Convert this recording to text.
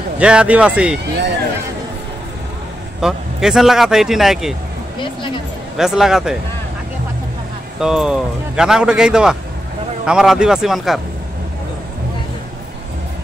जय आदिवासी। तो कैसन लगा था एठी नाय की? बेस लगा थे। तो गाना गोटे गाई देवा हमार आदिवासी मनकर।